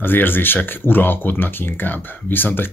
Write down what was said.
Az érzések uralkodnak inkább. Viszont egy